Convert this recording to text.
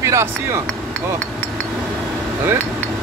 Virar assim, ó. Ó. Tá vendo?